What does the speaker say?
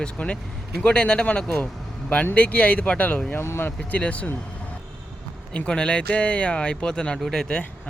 చేసుకోండి. ఇంకోటి ఏంటంటే మనకు బండికి 5 పట్టాలు, మన పిచ్చి లేస్తుంది. ఇంకో నెల అయితే అయిపోతుంది నా డ్యూటీ అయితే.